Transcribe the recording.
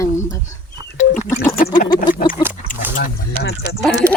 บัลลังก์บัลลังก์